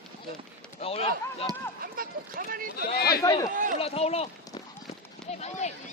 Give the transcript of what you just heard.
야, 올라. 야. 안 받고 가만히 있어. 사이드. 올라, 다 올라.